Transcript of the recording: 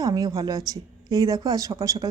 আমিও ভালো আছি। এই দেখো, আজ সকাল সকাল।